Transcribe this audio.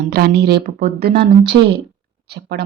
మంత్రాన్ని రేపు పొద్దున నుంచే చెప్పడం.